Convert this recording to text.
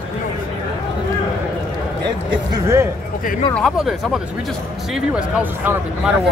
It's the rare. Okay, no, how about this? How about this? We just save you as Kells' counterpick, no matter what.